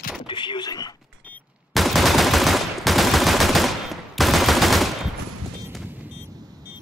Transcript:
Defusing.